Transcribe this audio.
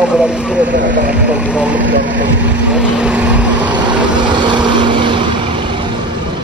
Bulan itu.